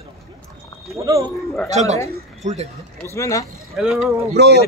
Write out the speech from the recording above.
चल बाबू, full time उसमें ना। Hello bro.